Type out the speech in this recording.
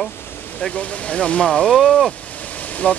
No mas, los.